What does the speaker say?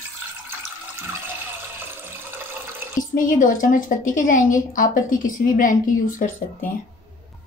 इसमें ये 2 चम्मच पत्ती के जाएंगे। आप पत्ती किसी भी ब्रांड की यूज़ कर सकते हैं।